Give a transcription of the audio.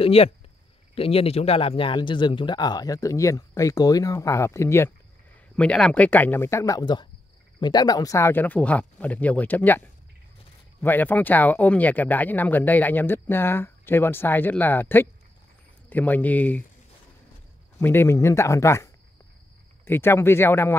Tự nhiên. Tự nhiên thì chúng ta làm nhà lên trên rừng, chúng ta ở cho tự nhiên, cây cối nó hòa hợp thiên nhiên. Mình đã làm cây cảnh là mình tác động rồi. Mình tác động sao cho nó phù hợp và được nhiều người chấp nhận. Vậy là phong trào ôm nhè kẹp đá những năm gần đây là anh em rất chơi bonsai rất là thích. Thì mình đây mình nhân tạo hoàn toàn. Thì trong video năm ngoái.